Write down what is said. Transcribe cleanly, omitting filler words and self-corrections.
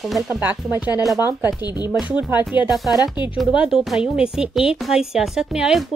Welcome back to my channel अवाम का TV. मशहूर भारतीय अदाकारा के जुड़वा दो भाइयों में से एक भाई सियासत में आए।